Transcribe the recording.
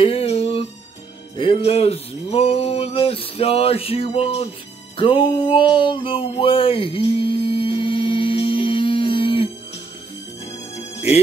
If there's more than star she wants, go all the way.